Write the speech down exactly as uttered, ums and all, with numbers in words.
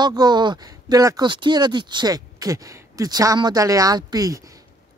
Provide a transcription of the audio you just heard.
Luogo della costiera di Cecche, diciamo dalle Alpi.